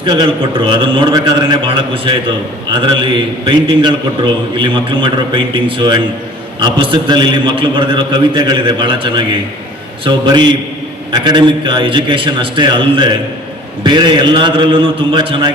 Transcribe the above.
ಪುಸ್ತಕಗಳು ಕೊಟ್ಟರು. ಅದನ್ನು ನೋಡ್ಬೇಕಾದ್ರೇ ಬಹಳ ಖುಷಿ ಆಯಿತು. ಅದರಲ್ಲಿ ಪೇಂಟಿಂಗ್ಗಳು ಕೊಟ್ಟರು. ಇಲ್ಲಿ ಮಕ್ಕಳು ಮಾಡಿರೋ ಪೇಂಟಿಂಗ್ಸು ಆ್ಯಂಡ್ ಆ ಪುಸ್ತಕದಲ್ಲಿ ಇಲ್ಲಿ ಮಕ್ಕಳು ಬರೆದಿರೋ ಕವಿತೆಗಳಿದೆ ಭಾಳ ಚೆನ್ನಾಗಿ. ಸೊ ಬರೀ ಅಕಾಡೆಮಿಕ್ ಎಜುಕೇಷನ್ ಅಷ್ಟೇ ಅಲ್ಲದೆ ಬೇರೆ ಎಲ್ಲದರಲ್ಲೂ ತುಂಬ ಚೆನ್ನಾಗಿ.